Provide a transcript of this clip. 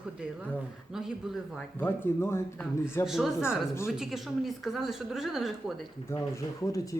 Ходила, Да. ноги були ватні. Ватні ноги, Да. Що нельзя було до зараз? Бо ви тільки що мені сказали, що дружина вже ходить. Да, вже ходить.